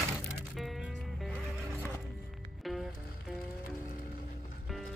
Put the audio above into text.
Back to the best.